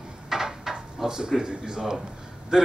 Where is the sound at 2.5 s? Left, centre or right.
Right.